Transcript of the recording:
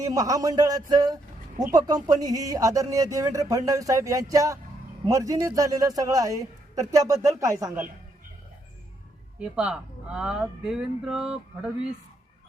महामंडळाचं उपकंपनी ही आदरणीय देवेंद्र फडणवीस साहेब यांच्या मर्जीनेच झालेलं सगळं आहे, तर त्याबद्दल काय सांगाल? हे पहा, देवेंद्र फडणवीस.